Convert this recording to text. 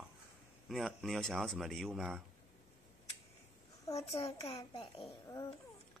你有想要什么礼物吗？我这个礼物。